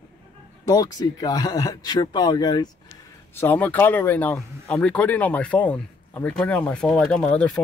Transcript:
Tóxica. Trip out, guys. So I'm gonna call her right now. I'm recording on my phone. I got my other phone.